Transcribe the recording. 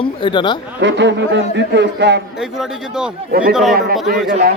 এটা না? প্রথম এবং দ্বিতীয় স্থান। এই ঘোড়াটি কিন্তু দ্বিতীয় রাউন্ডের প্রথম হয়েছে।